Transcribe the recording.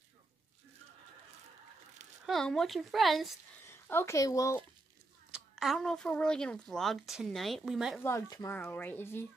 Huh, I'm watching Friends. Okay, well, I don't know if we're really gonna vlog tonight. We might vlog tomorrow, right, Izzy?